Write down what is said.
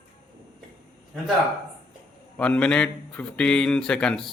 ఎంత? 1 minute 15 seconds.